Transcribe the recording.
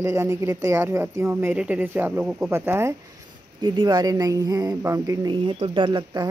जाने के लिए तैयार हो जाती हूँ। मेरे टेरेस पे आप लोगों को पता है कि दीवारें नहीं हैं, बाउंड्री नहीं है, तो डर लगता है।